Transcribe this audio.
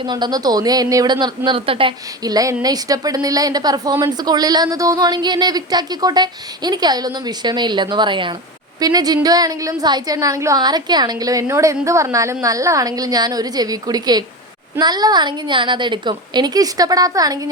ന്നുണ്ടെന്ന് തോന്നിയാൽ എന്നെ ഇവിടെ നിർത്തട്ടെ, ഇല്ല എന്നെ ഇഷ്ടപ്പെടുന്നില്ല, എന്റെ പെർഫോമൻസ് കൊള്ളില്ല എന്ന് തോന്നുവാണെങ്കിൽ എന്നെ എവിക്റ്റ് ആക്കിക്കോട്ടെ, എനിക്ക് അതിലൊന്നും വിഷയമേ ഇല്ലെന്ന് പറയാണ്. പിന്നെ ജിൻഡോ ആണെങ്കിലും സായി ചേട്ടനാണെങ്കിലും ആരൊക്കെ ആണെങ്കിലും എന്നോട് എന്ത് പറഞ്ഞാലും നല്ലതാണെങ്കിലും ഞാൻ ഒരു ചെവി കൂടി കേൾക്കും, നല്ലതാണെങ്കിൽ ഞാനത് എടുക്കും, എനിക്ക് ഇഷ്ടപ്പെടാത്തതാണെങ്കിൽ.